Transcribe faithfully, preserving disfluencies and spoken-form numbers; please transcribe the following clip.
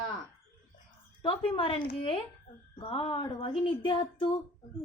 ಟೋಪಿ ಮಾರನಿಗೆ ಗಾಢವಾಗಿ ನಿದ್ದೆ ಹತ್ತು.